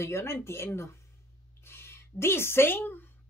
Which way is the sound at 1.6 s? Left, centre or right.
Left.